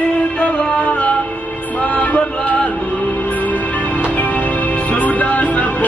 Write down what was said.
Telah berlalu, sudah.